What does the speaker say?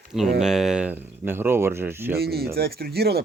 Ну, не гровер же ж як він Ні, ні, це екструдірована.